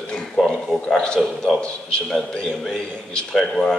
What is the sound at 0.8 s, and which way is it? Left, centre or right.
A man's voice, centre.